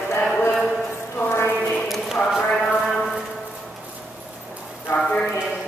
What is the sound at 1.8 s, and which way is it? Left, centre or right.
Clip-clop, centre.